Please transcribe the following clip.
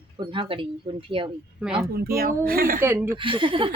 หุ่นเฮาก็ดีหุ่นเพรียวอีก แม่น หุ่นเพียว โอ้ยเต้นยุกยุกยุก